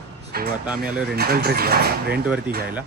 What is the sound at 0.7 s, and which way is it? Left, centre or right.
Speech, centre.